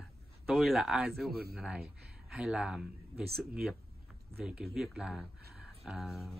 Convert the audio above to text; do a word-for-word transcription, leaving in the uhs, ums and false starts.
Tôi là ai giữa cuộc đời này, hay là về sự nghiệp, về cái việc là à,